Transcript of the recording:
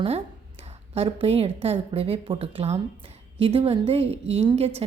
பருப்பையும் எடுத்து அது கூடவே போட்டுக்கலாம். இது வந்து இங்கே.